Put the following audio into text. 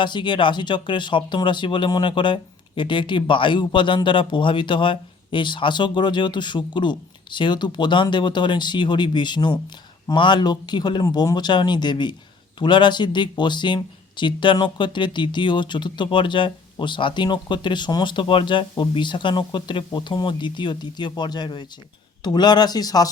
রাশিকে রাশিচক্রের সপ্তম রাশি বলে মনে করা হয়। এটি একটি বায়ু উপাদান দ্বারা প্রভাবিত হয়। এই শাসক গ্রহ যেহেতু শুক্র, সেহেতু প্রধান দেবতা হলেন শ্রীহরি বিষ্ণু। মা লক্ষ্মী হলেন ব্রহ্মচারিণী দেবী। তুলা রাশির দিক পশ্চিম, চিত্রা নক্ষত্রের তৃতীয় ও চতুর্থ পর্যায় ও স্বাতী নক্ষত্রের সমস্ত পর্যায় ও বিশাখা নক্ষত্রের প্রথম ও দ্বিতীয় তৃতীয় পর্যায় রয়েছে। তুলা রাশির শাসক।